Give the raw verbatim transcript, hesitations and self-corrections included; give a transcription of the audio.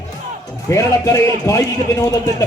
കേരളക്കരയിൽ കായിക വിനോദത്തിന്റെ.